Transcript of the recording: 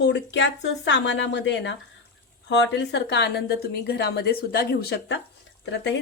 थोडक्याच सामानामध्ये ना हॉटेलसारखा आनंद तुम्ही घरामध्ये सुद्धा घेऊ शकता. तर आता हे